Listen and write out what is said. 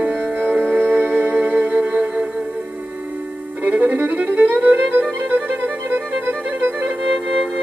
(no speech)